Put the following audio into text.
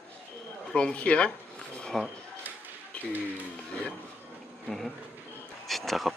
From here to there. 진짜가.